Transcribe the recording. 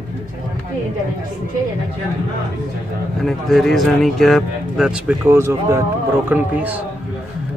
And if there is any gap, that's because of that broken piece.